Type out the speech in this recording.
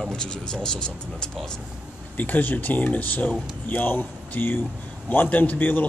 Which is also something that's positive. Because your team is so young, do you want them to be a little